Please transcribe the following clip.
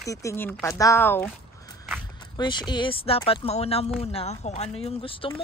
Titingin pa daw. Which is, dapat mauna muna kung ano yung gusto mo.